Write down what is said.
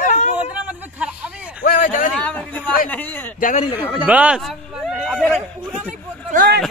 ओए ओए ज्यादा नहीं, ज्यादा नहीं लगा। बस। अबे पूरा नहीं।